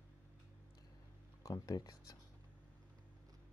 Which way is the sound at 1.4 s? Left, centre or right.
Left.